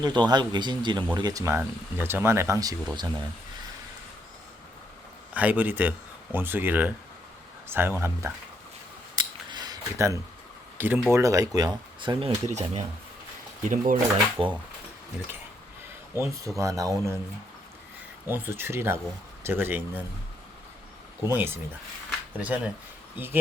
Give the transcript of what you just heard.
분들도 하고 계신지는 모르겠지만 이제 저만의 방식으로 저는 하이브리드 온수기를 사용을 합니다. 일단 기름 보일러가 있고요. 설명을 드리자면 기름 보일러가 있고 이렇게 온수가 나오는 온수출이라고 적어져 있는 구멍이 있습니다. 그래서 저는 이게